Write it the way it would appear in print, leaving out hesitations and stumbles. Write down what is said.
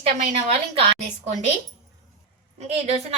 ఇష్టమైన వాళ్ళు ఇంకా చేసుకోండి. ఇంకా ఈ దోశ.